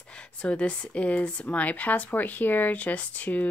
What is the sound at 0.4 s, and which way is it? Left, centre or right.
Speech, centre.